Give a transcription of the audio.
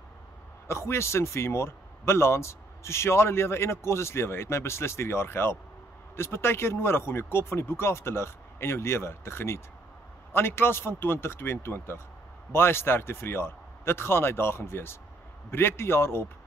'n Goeie sin vir humor, balans, sosiale lewe en 'n koshuislewe het my beslis hierdie jaar gehelp. Dis baie keer nodig om jou kop van die boeke af te lig en jou lewe te geniet. Aan die klas van 2022, baie sterkte vir die jaar. Dit gaan uitdagend wees. Breek die jaar op.